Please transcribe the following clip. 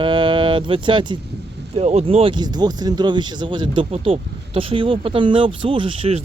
20 одно якісь двохциліндрові ще завозять допотоп. То що його потім не обслужиш через.